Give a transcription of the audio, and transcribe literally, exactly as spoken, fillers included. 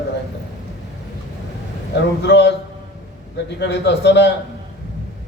करायचं. आणि मित्र, आज त्या ठिकाणी येत असताना.